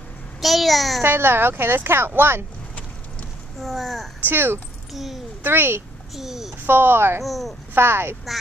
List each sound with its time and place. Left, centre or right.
0.4 s babbling: centre
1.0 s a woman's voice: right
3.6 s a child's voice: centre
4.3 s a woman's voice: right
4.9 s a child's voice: centre
5.4 s a woman's voice: right
6.1 s a child's voice: centre
6.6 s a woman's voice: right
7.2 s a child's voice: centre
7.7 s a woman's voice: right